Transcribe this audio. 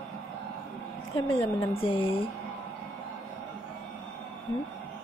Thế bây giờ mình làm gì? Ừ?